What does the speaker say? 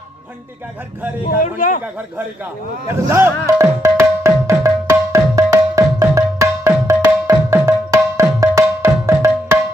घंटी का घर घरे का, घंटी का घर घरे का। जाओ।